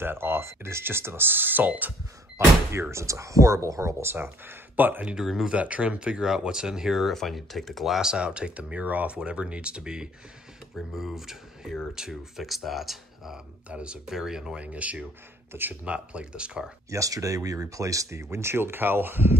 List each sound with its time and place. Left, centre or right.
0.0 s speech: right
2.3 s speech: right
4.0 s speech: right
5.2 s speech: centre
5.5 s speech: right; by 8.1 s centre
8.1 s speech: centre
10.9 s speech: centre
13.7 s speech: centre
14.0 s speech: centre
14.6 s speech: right
16.9 s speech: right